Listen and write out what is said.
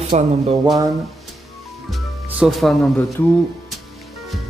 Sofa number 1, sofa number 2.